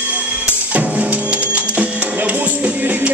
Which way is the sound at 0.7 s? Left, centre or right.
Right.